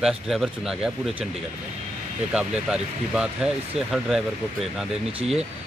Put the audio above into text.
Best driver चुना गया पूरे चंडीगढ़ में। ये काबिल तारीफ़ की बात है। इससे हर ड्राइवर को प्रेरणा देनी चाहिए।